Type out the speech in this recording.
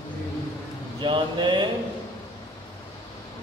जाने।